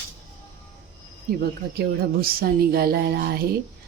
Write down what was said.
हे बघा केवढा भुस्सा निघालेला आहे.